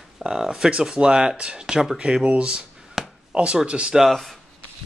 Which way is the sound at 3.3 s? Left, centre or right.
Right.